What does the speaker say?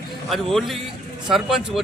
అది ఓన్లీ సర్పంచ్.